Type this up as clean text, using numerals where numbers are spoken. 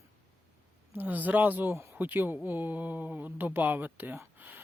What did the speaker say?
Зразу хотів додати.